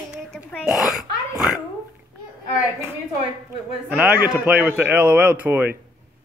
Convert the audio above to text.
I didn't move. All right, pick me a toy. And I get to play with the LOL toy.